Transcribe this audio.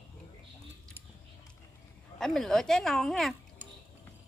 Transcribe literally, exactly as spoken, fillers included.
Phải mình lựa trái non ha.